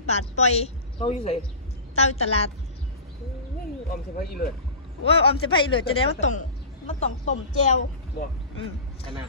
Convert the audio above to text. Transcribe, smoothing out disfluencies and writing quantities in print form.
บาทปล่อย เต่าอยู่ไส เต่าอยู่ตลาด โอ้ย อ่อมใส่ผักอีเลิศ โอ้ย อ่อมใส่ผักอีเลิศจะได้ มันต้องต้มแจ่ว บ่ ขนาด